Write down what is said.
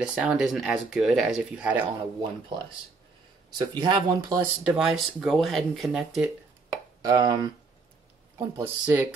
The sound isn't as good as if you had it on a OnePlus. So if you have OnePlus device, go ahead and connect it. OnePlus 6,